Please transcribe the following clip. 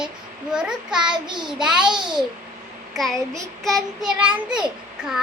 ஒரு கவிதை. கல்விக்கண் திறந்து.